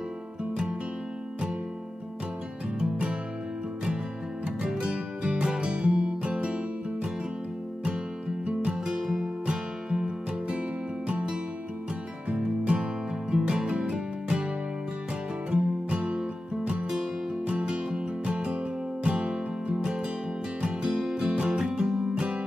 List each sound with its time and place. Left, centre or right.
4.6 s music: centre
8.7 s music: centre
15.5 s music: right
17.5 s music: right